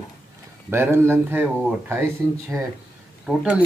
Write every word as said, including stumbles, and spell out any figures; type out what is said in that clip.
Barrel length है वो अट्ठाईस इंच है। टोटल।